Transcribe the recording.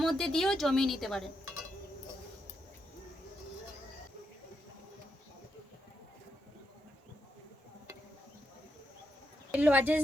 মধ্যে দিয়েও জমিয়ে নিতে পারেন। লজেন্স।